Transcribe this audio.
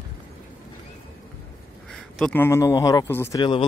Тут ми минулого року зустріли.